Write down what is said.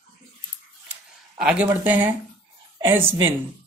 आगे बढ़ते हैं, एसविन।